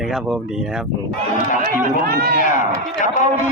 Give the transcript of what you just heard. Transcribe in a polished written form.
ครับผมดีนะครับผม ครับทีมของ กับเอาดี